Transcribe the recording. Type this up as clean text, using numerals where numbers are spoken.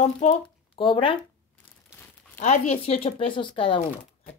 Trompo, cobra, a 18 pesos cada uno.